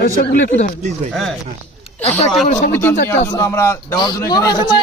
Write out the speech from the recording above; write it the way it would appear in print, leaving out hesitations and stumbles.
ছবিগুলো একটু ধরেন। হ্যাঁ, একটা একটা করে ছবি, তিন চারটা আছে। আমরা দেওয়ার জন্য এখানে এসেছি।